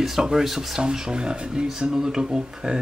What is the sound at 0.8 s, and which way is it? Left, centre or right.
Speech, centre.